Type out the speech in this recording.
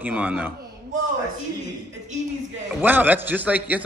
Pokémon though. Whoa, it's Eevee. It's Eevee's game. Wow, that's just like, it's